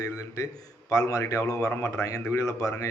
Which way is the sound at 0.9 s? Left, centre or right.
Left.